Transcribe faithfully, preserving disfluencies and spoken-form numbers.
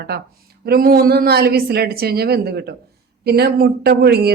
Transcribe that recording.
കേട്ടോ. ഒരു മൂന്ന് നാല് വിസിലടിച്ച് കഴിഞ്ഞാൽ വെന്ത് കിട്ടും. പിന്നെ മുട്ട പുഴുങ്ങി.